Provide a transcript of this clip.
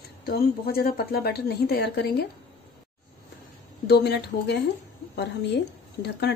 तो हम बहुत ज़्यादा पतला बैटर नहीं तैयार करेंगे। 2 मिनट हो गए हैं और हम ये ढक्कन।